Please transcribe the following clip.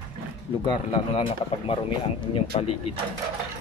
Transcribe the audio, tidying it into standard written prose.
lugar, lalo na kapag marumi ang inyong paligid.